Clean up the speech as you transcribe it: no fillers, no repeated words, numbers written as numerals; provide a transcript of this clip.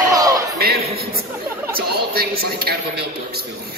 Manholes. To all things like out of a Mel Brooks film.